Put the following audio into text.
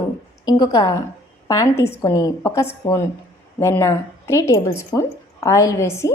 ఇంకొక పాన్ తీసుకొని ఒక స్పూన్ వెన్న, 3 table spoon oil వేసి.